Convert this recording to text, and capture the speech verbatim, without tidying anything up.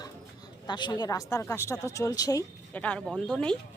তার সঙ্গে রাস্তার কাজটা তো চলছেই, এটা আর বন্ধ নেই।